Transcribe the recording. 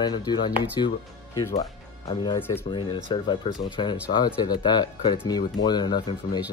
Random dude on YouTube. Here's why. I'm a United States Marine and a certified personal trainer, so I would say that that credits me with more than enough information.